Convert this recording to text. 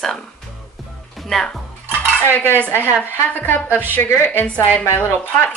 Some now. Alright guys, I have half a cup of sugar inside my little pot.